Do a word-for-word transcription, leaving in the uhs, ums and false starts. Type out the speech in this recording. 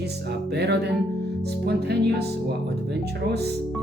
Are better than spontaneous or adventurous.